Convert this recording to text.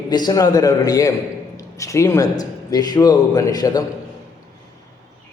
விஸ்வநாதர் அவருடைய ஸ்ரீமத் விஸ்வ உபனிஷதம்.